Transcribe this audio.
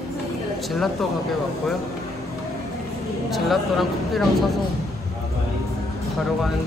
젤라또 가게 왔고요. 젤라또랑 커피랑 사서 가려고 하는데.